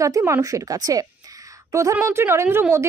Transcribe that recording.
মানুষের কাছে। প্রধানমন্ত্রী নরেন্দ্র মোদী।